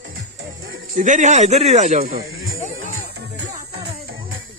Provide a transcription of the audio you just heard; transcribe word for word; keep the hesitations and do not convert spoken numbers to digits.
इधर ही, हाँ इधर ही आ जाओ तो।